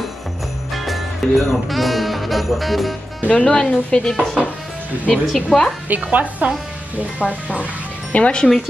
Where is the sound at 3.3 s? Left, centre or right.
Left.